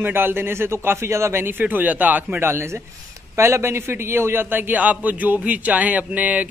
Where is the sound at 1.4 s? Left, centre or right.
Right.